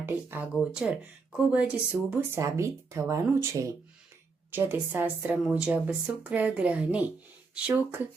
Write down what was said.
આ ગોચર ખૂબ જ શુભ સાબિત થવાનું છે. જ્યોતિષશાસ્ત્ર મુજબ શુક્ર ગ્રહને સુખ,